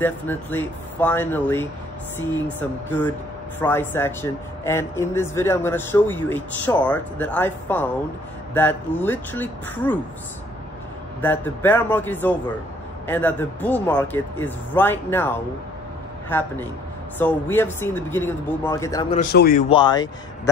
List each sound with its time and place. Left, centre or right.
0.0 s speech: centre
3.6 s speech: centre
11.1 s a man's voice: centre
19.1 s a man's voice: left
19.7 s speech: centre